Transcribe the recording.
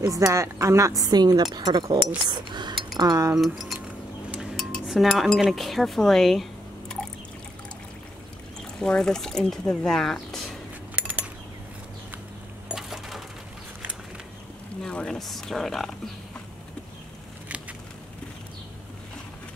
Is that I'm not seeing the particles. So now I'm going to carefully pour this into the vat. Now we're going to stir it up.